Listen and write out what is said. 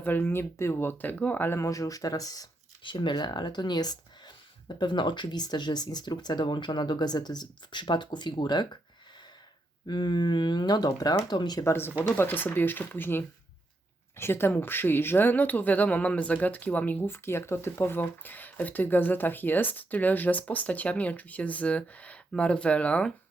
Nie było tego, ale może już teraz się mylę, ale to nie jest na pewno oczywiste, że jest instrukcja dołączona do gazety w przypadku figurek. No dobra, to mi się bardzo podoba, to sobie jeszcze później się temu przyjrzę. No tu wiadomo, mamy zagadki, łamigłówki, jak to typowo w tych gazetach jest, tyle że z postaciami oczywiście z Marvela.